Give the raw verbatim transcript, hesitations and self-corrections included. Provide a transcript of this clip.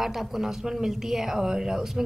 आपको अनाउंसमेंट मिलती है और उसमें।